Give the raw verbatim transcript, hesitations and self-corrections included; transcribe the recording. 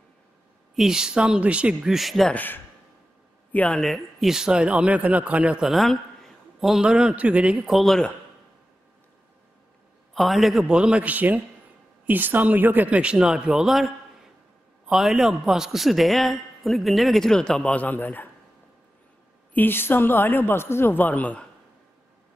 İslam dışı güçler, yani İsrail, Amerika'dan kaynaklanan onların Türkiye'deki kolları ahlakı bozmak için, İslam'ı yok etmek için ne yapıyorlar? Aile baskısı diye bunu gündeme getiriyorlar tabi bazen böyle. İslam'da aile baskısı var mı?